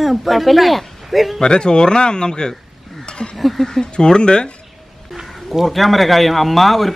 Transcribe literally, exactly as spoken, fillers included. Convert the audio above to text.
കുഴപ്പമില്ല. മറ്റേ ചോറിനാ നമുക്ക് ചൂടുണ്ട്. കൂർക്കാൻ മരക്കായും അമ്മ ഒരു.